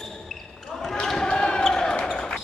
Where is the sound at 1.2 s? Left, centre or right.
Left.